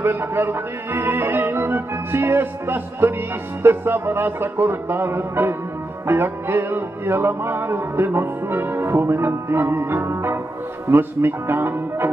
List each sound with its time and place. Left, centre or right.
0.0 s music: right